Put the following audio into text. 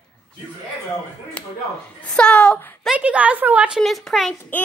So, thank you guys for watching this prank.